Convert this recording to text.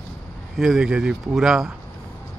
ये देखिए जी पूरा।